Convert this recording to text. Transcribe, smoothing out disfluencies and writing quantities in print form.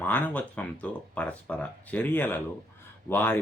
మానవత్వంతో పరస్పర చర్యలలో వారి.